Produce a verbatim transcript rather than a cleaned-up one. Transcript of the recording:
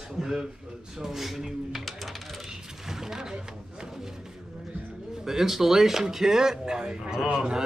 The installation kit. Oh.